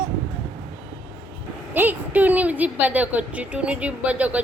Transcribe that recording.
এই টুনি জিব্বা দেখাচ্ছি, টুনি জিব্বা।